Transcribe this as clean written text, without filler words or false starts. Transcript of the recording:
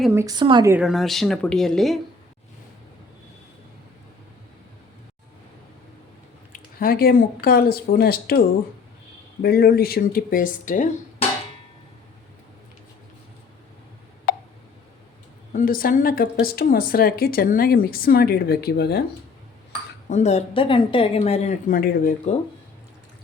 Mix ಮಾಡಿ ಇಡೋಣ ಅರಿಶಿನ ಪುಡಿಯಲ್ಲಿ. ಹಾಗೆ 3/4 ಸ್ಪೂನಷ್ಟು ಬೆಳ್ಳುಳ್ಳಿ ಶುಂಠಿ ಪೇಸ್ಟ್, ಒಂದು ಸಣ್ಣ ಕಪ್ಪಷ್ಟು ಮೊಸರು ಹಾಕಿ ಚೆನ್ನಾಗಿ ಮಿಕ್ಸ್ ಮಾಡಿ ಇಡಬೇಕು. ಇವಾಗ ಒಂದು ಅರ್ಧ ಗಂಟೆ ಹಾಗೆ ಮ್ಯಾರಿನೇಟ್ ಮಾಡಿಡಬೇಕು.